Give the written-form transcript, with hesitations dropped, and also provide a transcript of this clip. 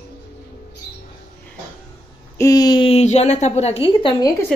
Y Joana está por aquí también, que se